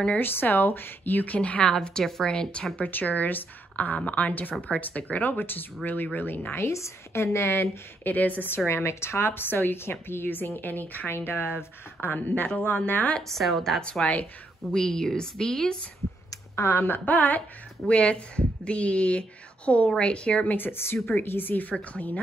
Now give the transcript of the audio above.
So you can have different temperatures on different parts of the griddle, which is really, really nice. And then it is a ceramic top, so you can't be using any kind of metal on that. So that's why we use these. But with the hole right here, it makes it super easy for cleanup.